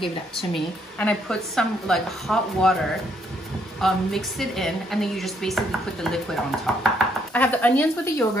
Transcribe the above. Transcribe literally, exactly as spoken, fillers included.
Gave that to me, and I put some like hot water, um, mixed it in, and then you just basically put the liquid on top. I have the onions with the yogurt.